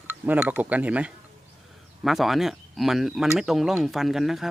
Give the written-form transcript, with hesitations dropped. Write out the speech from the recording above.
เมื่อเราประกบกันเห็นไหม มาสองอันเนี่ยมันไม่ตรงร่องฟันกันนะครับ